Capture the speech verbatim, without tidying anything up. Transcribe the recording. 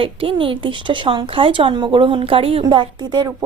একটি নির্দিষ্ট সংখ্যায় জন্মগ্রহণকারী ব্যক্তিদের উপর।